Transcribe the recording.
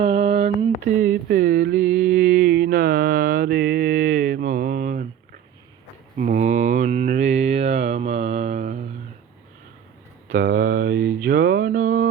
শান্তি পেলি না রে মন, মন রে আমার। তাই জন।